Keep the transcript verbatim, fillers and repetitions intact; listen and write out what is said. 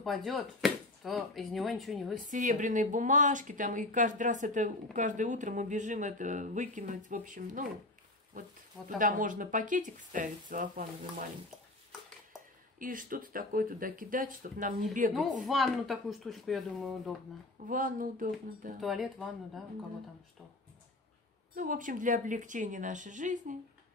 Упадет, то из него ничего не высыпется. Серебряные бумажки там, и каждый раз это, каждое утро мы бежим это выкинуть. В общем, ну, вот, вот туда такой можно пакетик вставить целлофановый маленький. И что-то такое туда кидать, чтобы нам не бегать. Ну, в ванну такую штучку, я думаю, удобно. В ванну удобно, да. В туалет, ванну, да, у кого там что. Ну, в общем, для облегчения нашей жизни.